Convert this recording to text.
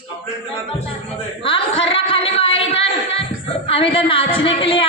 हम खर्रा खाने को आए इधर. हम इधर नाचने के लिए.